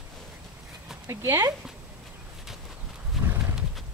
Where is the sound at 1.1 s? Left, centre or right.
Right.